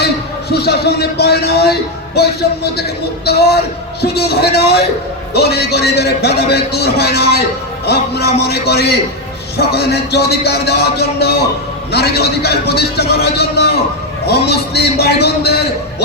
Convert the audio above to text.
সুশাসনে পায় নাই, বৈষম্য থেকে মুক্ত হওয়ার সুযোগ হয় নাই, ধনী গরিবের ভেদাভেদ দূর হয় নাই। আমরা মনে করি সকলের ন্যায্য অধিকার দেওয়ার জন্য, নারীদের অধিকার প্রতিষ্ঠা করার জন্য, অমুসলিম ভাই বোনদের।